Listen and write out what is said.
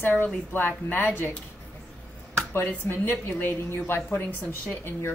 Necessarily black magic, but it's manipulating you by putting some shit in your